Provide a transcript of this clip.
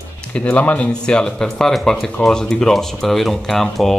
Che nella mano iniziale, per fare qualche cosa di grosso, per avere un campo